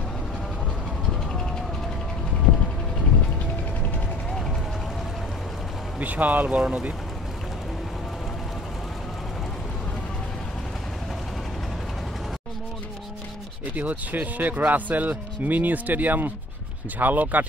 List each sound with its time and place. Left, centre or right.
4.3 s vehicle: centre
5.9 s speech: right
6.6 s speech: right
13.7 s speech: right